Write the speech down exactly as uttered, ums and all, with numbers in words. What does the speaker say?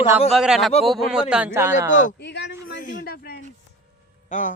నవ్వకరా, నాకు కోపం వస్తాను చాలా. ఈ కాడ నుంచి మంచిగా ఉంటా ఫ్రెండ్స్. ఆ.